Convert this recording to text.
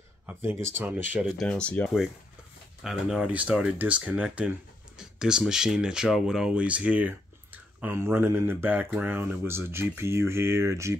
I think it's time to shut it down. So y'all quick. I done already started disconnecting this machine that y'all would always hear running in the background. It was a GPU here, a